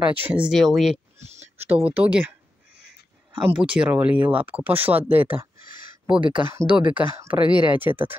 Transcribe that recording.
Врач сделал ей, что в итоге ампутировали ей лапку. Пошла это, Бобика, Добика проверять этот.